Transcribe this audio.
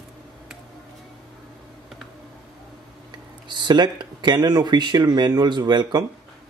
Select Canon Official Manuals Welcome.